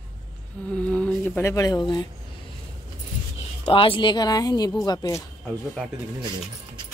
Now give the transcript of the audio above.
हाँ, ये बड़े बड़े हो गए हैं। तो आज लेकर आए हैं नींबू का पेड़। अब उसमें कांटे दिखने लगे हैं।